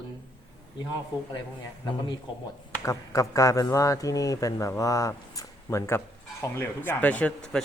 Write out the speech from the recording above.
ยี่ห้อฟุกอะไรพวกเนี้ยเราก็มีครบหมด กลับกลายเป็นว่าที่นี่เป็นแบบว่าเหมือนกับ ของเหลวทุกอย่าง special.